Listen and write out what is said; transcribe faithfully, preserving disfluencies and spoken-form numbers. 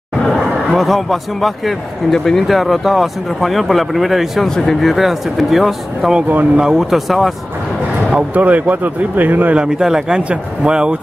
Bueno, estamos en Pasión Básquet, Independiente derrotado a Centro Español por la primera división, setenta y tres a setenta y dos. Estamos con Augusto Sabas, autor de cuatro triples y uno de la mitad de la cancha. Bueno, Augusto.